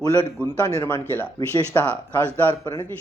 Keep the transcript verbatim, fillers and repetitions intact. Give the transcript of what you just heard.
उलट गुंता निर्माण केला. विशेषतः खासदार प्रणिती.